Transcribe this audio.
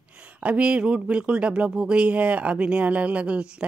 अब ये रूट बिल्कुल डेवलप हो गई है। अब इन्हें अलग अलग।